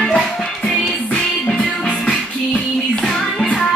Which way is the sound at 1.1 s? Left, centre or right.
Left.